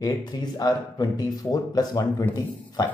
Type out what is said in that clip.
8 threes are 24 plus 1 25.